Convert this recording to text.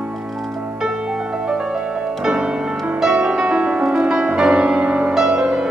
(no speech)